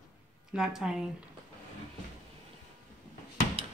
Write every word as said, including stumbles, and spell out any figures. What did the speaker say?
Not tiny.